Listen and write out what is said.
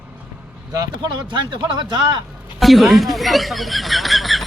যা। ফটাফট জানতে, ফটাফট যা। কি?